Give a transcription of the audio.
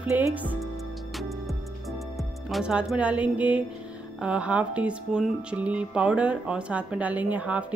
Flex और साथ में डालेंगे half teaspoon chilli powder और साथ में डालेंगे हाफ।